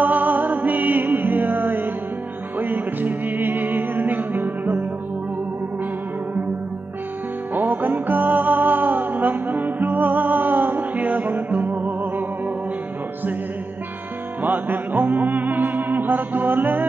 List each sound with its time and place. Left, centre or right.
0.0 s music: right
7.5 s music: right
14.4 s music: right